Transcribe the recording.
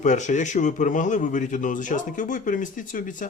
Перше, якщо ви перемогли, виберіть одного з учасників бою, перемістіть цього бійця.